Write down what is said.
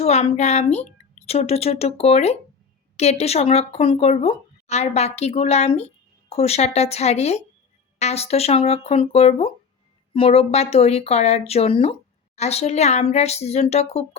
আমরা আমি ছোট ছোট করে কেটে সংরক্ষণ করব, আর বাকিগুলো আমি খোসাটা ছাড়িয়ে আস্ত সংরক্ষণ করব মোরব্বা তৈরি করার জন্য। আসলে আমড়ার সিজনটা খুব।